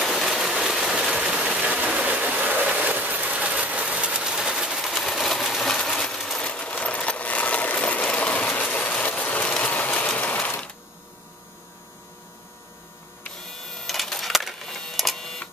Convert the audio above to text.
(no speech)